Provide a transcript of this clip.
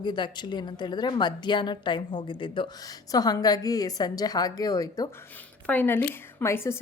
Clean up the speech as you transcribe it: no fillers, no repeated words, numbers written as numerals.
ಹೋಗಿದ್ದು ಆ್ಯಕ್ಚುಲಿ ಏನಂತ ಹೇಳಿದ್ರೆ ಮಧ್ಯಾಹ್ನ ಟೈಮ್ ಹೋಗಿದ್ದಿದ್ದು. ಸೊ ಹಾಗಾಗಿ ಸಂಜೆ ಹಾಗೆ ಹೋಯಿತು. ಫೈನಲಿ ಮೈಸೂರು.